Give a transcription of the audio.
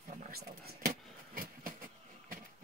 From ourselves.